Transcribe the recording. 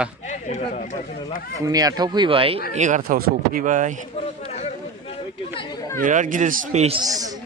फुंनि 8थायाव फैबाय, 11थायाव सफैबाय। बिराद गिदिर स्पेस।